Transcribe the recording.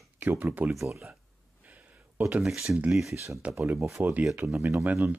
και οπλοπολιβόλα. Όταν εξαντλήθησαν τα πολεμοφόδια των αμυνωμένων,